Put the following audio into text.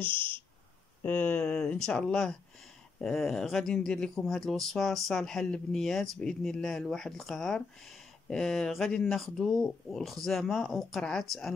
ان شاء الله غادي ندير لكم هاد الوصفة صالحه للبنيات بإذن الله الواحد القهار. غادي ناخذوا الخزامه وقرعه.